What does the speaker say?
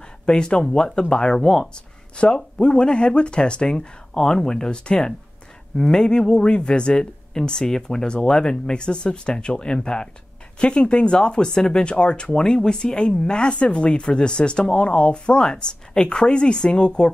based on what the buyer wants. So we went ahead with testing on Windows 10. Maybe we'll revisit and see if Windows 11 makes a substantial impact. Kicking things off with Cinebench R20, we see a massive lead for this system on all fronts. A crazy single-core